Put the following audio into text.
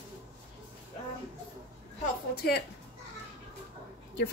Helpful tip. Your